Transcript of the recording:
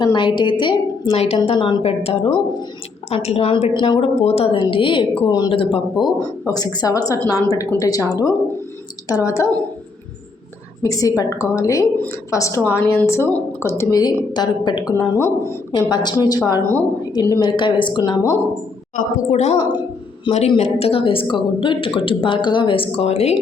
Night అయితే night అంతా నానబెడతారు. అట్లా నానబెట్టినా కూడా పోతుందండి, ఎక్కువ ఉండదు పప్పు. ఒక 6 అవర్స్ అట్లా నానబెట్టుకుంటే చాలు. తర్వాత మిక్సీ పట్టుకోవాలి. ఫస్ట్ ఆనియన్స్, కొత్తిమీర తరుగు పెట్టుకున్నాను. మేము పచ్చిమిర్చి వాడము, ఎండుమిరకాయ వేసుకున్నాము. పప్పు కూడా మరీ మెత్తగా వేసుకోకూడదు, ఇట్లా కొంచెం బరకగా వేసుకోవాలి.